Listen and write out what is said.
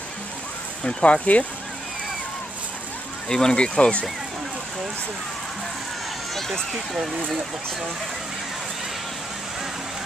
Want to park here? Or you want to get closer? I want to get closer. But there's people are leaving, it looks like.